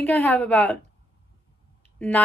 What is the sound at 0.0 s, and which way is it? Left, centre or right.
Speech, centre.